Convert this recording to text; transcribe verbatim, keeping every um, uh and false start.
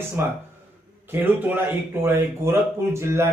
માં ખેડૂતોના એક ટોળાએ ગોરખપુર જિલ્લા.